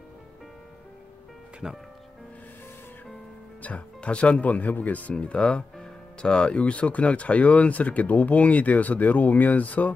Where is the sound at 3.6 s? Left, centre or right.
Left.